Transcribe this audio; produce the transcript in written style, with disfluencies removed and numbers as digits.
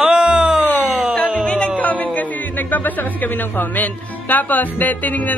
Oh! Sabi, may nag-comment kasi, nagbabasa kasi kami ng comment. Tapos, tinignan.